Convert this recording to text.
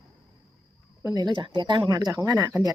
เบิ่งได้เลยจ้ะแตกต่างมากๆเลยจ้ะของลาน่ากันแดด